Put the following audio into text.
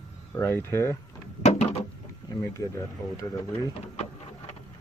right here. Let me get that out of the way.